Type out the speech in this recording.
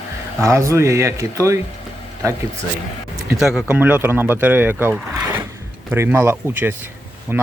Газує як і той, так і цей. І так, акумуляторна батарея, яка приймала участь.